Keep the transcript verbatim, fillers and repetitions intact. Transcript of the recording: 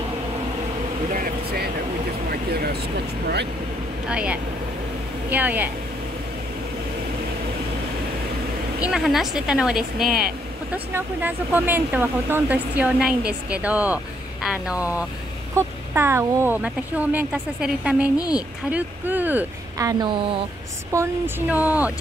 We don't have to sand it, we just might get a Scotch Brite. Oh yeah. Yeah, yeah. 今話してたのはですね、今年の船底メントはほとんど必要ないんですけど、あのコッパーをまた表面化させるために、軽くあのスポンジの。